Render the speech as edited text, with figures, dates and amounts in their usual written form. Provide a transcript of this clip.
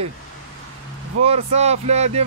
Vor să afle adevărul.